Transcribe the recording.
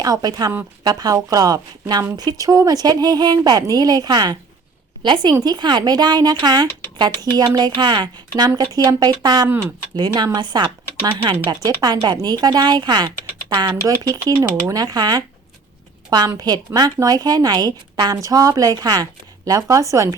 เอาไปทำกะเพรากรอบนำทิชชู่มาเช็ดให้แห้งแบบนี้เลยค่ะ และสิ่งที่ขาดไม่ได้นะคะ กระเทียมเลยค่ะนำกระเทียมไปตำหรือนำมาสับมาหั่นแบบเจ๊ปานแบบนี้ก็ได้ค่ะ ตามด้วยพริกขี้หนูนะคะ ความเผ็ดมากน้อยแค่ไหนตามชอบเลยค่ะ แล้วก็ส่วน